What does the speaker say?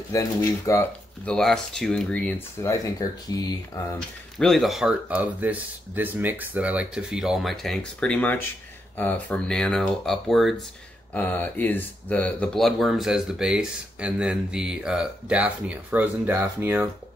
Then we've got the last two ingredients that I think are key. Really the heart of this mix that I like to feed all my tanks pretty much, from nano upwards, is the bloodworms as the base, and then the Daphnia, frozen Daphnia.